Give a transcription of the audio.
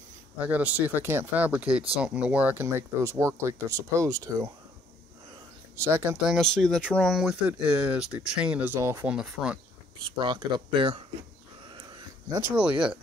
I got to see if I can't fabricate something to where I can make those work like they're supposed to. Second thing I see that's wrong with it is the chain is off on the front sprocket up there. And that's really it.